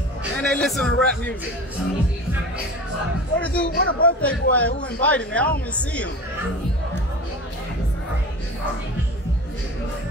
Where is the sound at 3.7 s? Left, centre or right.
Left.